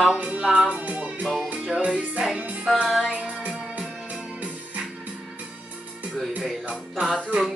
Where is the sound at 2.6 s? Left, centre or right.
Centre.